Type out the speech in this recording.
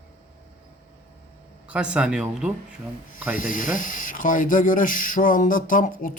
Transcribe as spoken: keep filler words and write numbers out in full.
Kaç saniye oldu şu an kayda göre? Kayda göre şu anda tam.